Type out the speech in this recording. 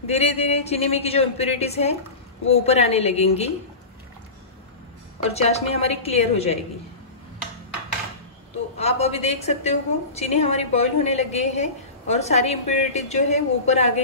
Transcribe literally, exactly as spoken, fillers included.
धीरे धीरे चीनी में की जो इम्प्योरिटीज है वो ऊपर आने लगेंगी और चाशनी हमारी क्लियर हो जाएगी। तो आप अभी देख सकते हो चीनी हमारी बॉईल होने लग गई है और सारी इम्प्योरिटीज जो है वो ऊपर आ गई।